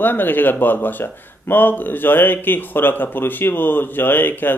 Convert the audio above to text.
هم اگه باز باشه. ما جایی که خوراک فروشی و جایی که.